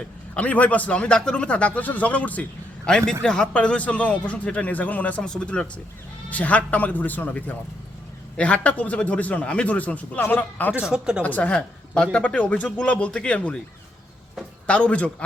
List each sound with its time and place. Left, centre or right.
0.3 s speech: centre
10.8 s a woman's voice: centre
11.2 s speech: centre
14.7 s speech: centre